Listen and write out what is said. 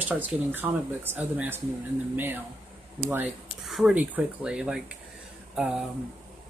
Starts getting comic books of the Masked Man in the mail, like, pretty quickly. Like,